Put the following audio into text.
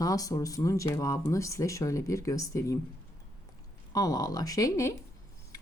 Sorusunun cevabını size şöyle bir göstereyim. Allah Allah, şey ne?